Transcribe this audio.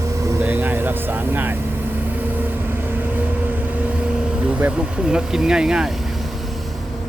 ดูแลง่ายรักษาง่าย อยู่แบบลูกทุ่งครับกินง่ายๆ